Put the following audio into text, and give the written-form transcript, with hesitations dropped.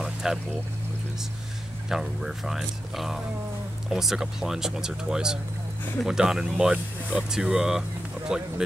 A tadpole, which is kind of a rare find. Almost took a plunge once or twice. Went down in mud up to like mid.